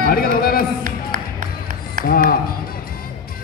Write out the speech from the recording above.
ありがとうございます。さあ。